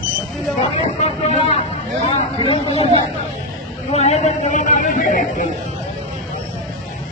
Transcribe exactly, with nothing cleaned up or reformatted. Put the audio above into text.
કોંગ્રેસ પક્ષ દ્વારા આ નું આયોજન કરવામાં આવ્યું છે.